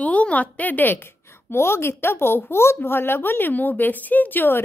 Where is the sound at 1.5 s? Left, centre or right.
Left.